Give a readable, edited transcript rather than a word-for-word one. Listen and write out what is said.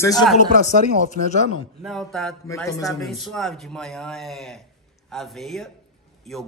Você já falou pra Sara em off, né? Já não? Não, tá, mas Como é que tá mais ou menos? bem Suave. De manhã é aveia, iogurte.